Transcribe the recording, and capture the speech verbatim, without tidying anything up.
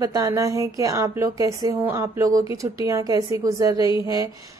बताना है कि आप लोग कैसे हो, आप लोगों की छुट्टियां कैसी गुजर रही है।